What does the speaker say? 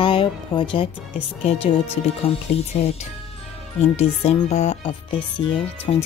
Entire project is scheduled to be completed in December of this year,